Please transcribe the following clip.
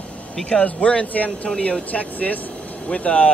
Because we're in San Antonio, Texas with a